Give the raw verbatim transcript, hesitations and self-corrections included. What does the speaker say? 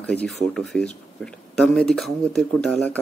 जी photo Facebook पे, तब मैं दिखाऊंगा तेरे को डाला का।